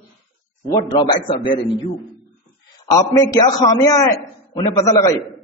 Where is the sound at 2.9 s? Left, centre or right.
Centre.